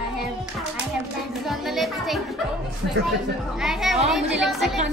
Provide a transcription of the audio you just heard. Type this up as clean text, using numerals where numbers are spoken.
I have ribs on the lipstick. I have ribs on the lipstick.